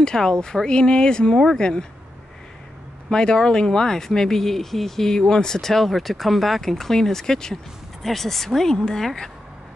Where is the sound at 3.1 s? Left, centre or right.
Centre.